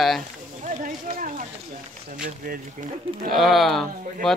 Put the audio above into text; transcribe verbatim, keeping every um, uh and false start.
है। हाँ।